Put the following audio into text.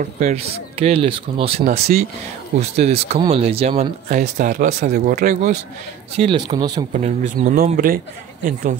Dorpers que les conocen así. ¿Ustedes cómo les llaman a esta raza de borregos? Si les conocen por el mismo nombre, entonces.